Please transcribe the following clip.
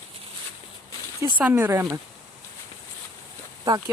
Ті самі реми. Так,